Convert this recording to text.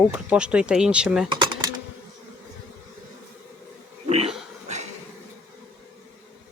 Укрпоштою та іншими.